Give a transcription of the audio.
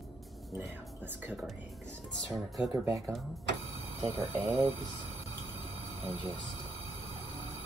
Now, let's cook our eggs. Let's turn our cooker back on. Take our eggs and just